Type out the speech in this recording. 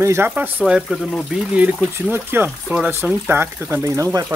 Já passou a época do Nobile e ele continua aqui, ó, floração intacta também, não vai